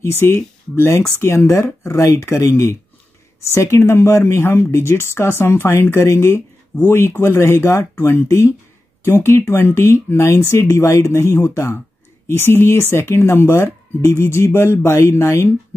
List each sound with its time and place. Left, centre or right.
0.0 s speech: left
14.2 s a sound: left
15.0 s speech: left